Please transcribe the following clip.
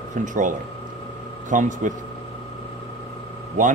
Controller. Comes with one